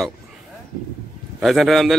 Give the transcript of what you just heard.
Está desenredando el